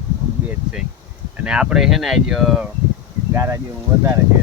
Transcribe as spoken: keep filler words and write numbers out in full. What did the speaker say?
બે જ છે. અને આપણે છે ને આજ ગારા જેવું વધારે છે.